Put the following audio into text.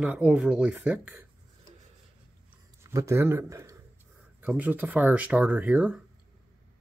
Not overly thick. But then it comes with the fire starter here.